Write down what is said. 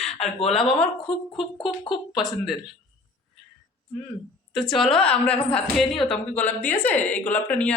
আর গোলাপ আমার খুব খুব খুব খুব পছন্দের। তো চলো আমরা এখন ভাত খেয়ে নিই। ও তো আমাকে গোলাপ দিয়েছে, এই গোলাপটা নিয়ে।